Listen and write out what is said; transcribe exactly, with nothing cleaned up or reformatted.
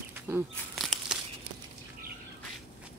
Ừ.